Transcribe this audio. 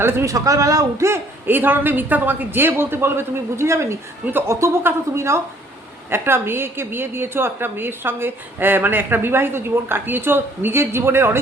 তাহলে তুমি সকালবেলা উঠে এই ধরনের মিথ্যা তোমাকে যে বলতে বলবে তুমি বুঝে যাবে নি? তুমি তো অত বোকা তো তুমি নাও। একটা মেয়েকে বিয়ে দিয়েছো, একটা মেয়ের সঙ্গে মানে একটা বিবাহিত জীবন কাটিয়েছো, নিজের জীবনের অনেক।